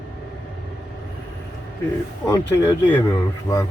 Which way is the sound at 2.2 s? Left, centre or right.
Centre.